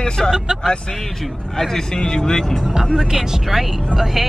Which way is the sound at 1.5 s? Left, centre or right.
Centre.